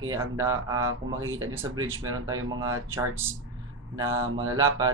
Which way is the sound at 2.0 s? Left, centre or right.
Centre.